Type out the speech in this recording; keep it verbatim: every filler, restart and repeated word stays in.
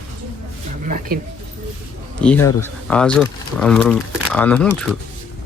આમ નાખીને. ઈ સારું છે. આ જો આમ આનું શું છું?